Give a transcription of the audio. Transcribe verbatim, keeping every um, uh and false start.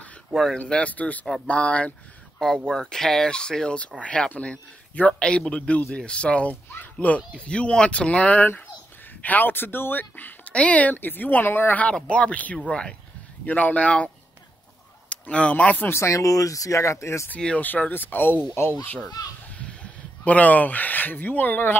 where investors are buying or where cash sales are happening. You're able to do this. So look, if you want to learn how to do it, and if you want to learn how to barbecue right, you know, now, um, I'm from Saint Louis. You see, I got the S T L shirt. It's old, old shirt. But, uh, if you want to learn how